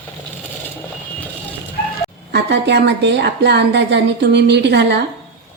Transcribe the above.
आता त्यामध्ये आपल्या अंदाजाने तुम्ही मीठ घाला.